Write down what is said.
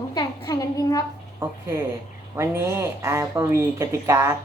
แข่งกันกินครับ โอเค วันนี้ก็มีกติกา